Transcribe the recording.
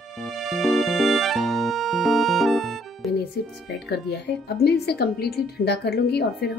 मैंने इसे स्प्रेड कर दिया है। अब मैं इसे कम्प्लीटली ठंडा कर लूंगी और फिर